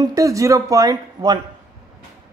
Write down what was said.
Into 0.1.